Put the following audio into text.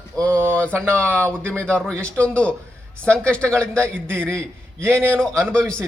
ಸಣ್ಣ ಉದ್ದಿಮೆದಾರರು ಎಷ್ಟೊಂದು ಸಂಕಷ್ಟಗಳಿಂದ ಇದ್ದೀರಿ, ಏನೇನು ಅನುಭವಿಸಿ.